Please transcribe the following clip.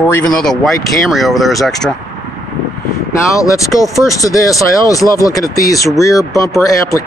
Or even though the white Camry over there is extra. Now, let's go first to this. I always love looking at these rear bumper applications.